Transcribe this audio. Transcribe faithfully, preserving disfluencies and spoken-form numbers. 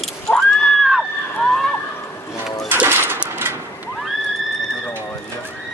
Молодец. Вот это молодец.